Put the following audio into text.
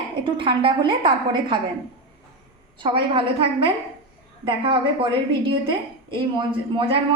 একটু ঠান্ডা হলে তারপরে খাবেন। সবাই ভালো থাকবেন, দেখা হবে পরের ভিডিওতে। এই মজার।